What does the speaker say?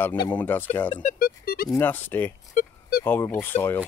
My mum and dad's garden. Nasty, horrible soil.